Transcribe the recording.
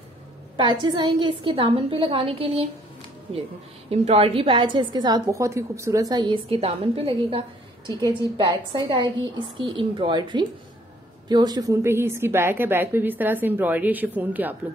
Patches आएंगे इसके दामन पे लगाने के लिए। ये एम्ब्रॉयडरी पैच है इसके साथ, बहुत ही खूबसूरत सा ये इसके दामन पे लगेगा, ठीक है जी। बैक साइड आएगी इसकी embroidery, pure chiffon पे ही इसकी बैक है, बैक पे भी इस तरह से एम्ब्रॉयडरी शिफून की आप लोग।